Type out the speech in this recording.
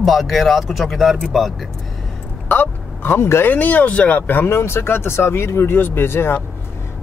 भाग गए, रात को चौकीदार भी भाग गए। अब हम गए नहीं है उस जगह पे, हमने उनसे कहा तस्वीर वीडियोस भेजें आप।